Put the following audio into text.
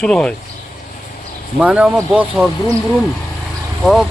শুরু হয়? Mane omo bosor brum brum o.